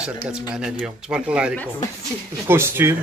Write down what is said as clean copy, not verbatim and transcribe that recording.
شاركات معنا اليوم، تبارك الله عليكم. ال costume.